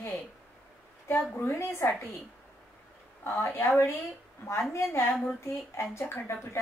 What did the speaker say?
आहे त्या गृहिणीसाठी यावेळी मान्य न्यायमूर्ती यांच्या खंडपीठाने.